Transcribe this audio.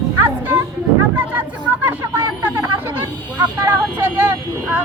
আজকে আমরা চাচ্ছি প্রকাশ্যে কয়েকটাকে ফাঁসি দিন। আপনারা হচ্ছে যে।